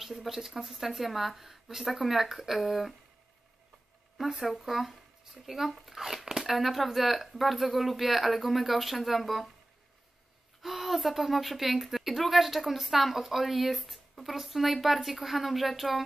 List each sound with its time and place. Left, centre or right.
0.0 s speech: centre
4.2 s speech: centre
10.6 s speech: centre